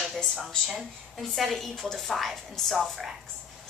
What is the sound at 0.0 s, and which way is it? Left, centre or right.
A woman's voice, centre.